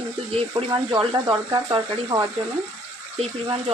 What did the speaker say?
কিন্তু যে পরিমাণ জলটা দরকার তরকারি হওয়ার জন্য সেই পরিমাণ।